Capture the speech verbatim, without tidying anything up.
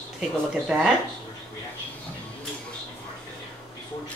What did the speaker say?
Take a look at that.